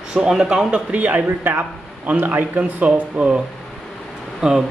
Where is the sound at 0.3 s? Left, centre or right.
Centre.